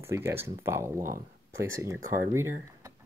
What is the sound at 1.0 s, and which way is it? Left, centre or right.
Speech, right.